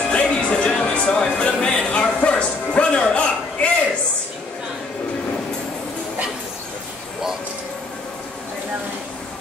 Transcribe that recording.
Ladies and gentlemen, sorry, for the men, our first runner-up is... Wow.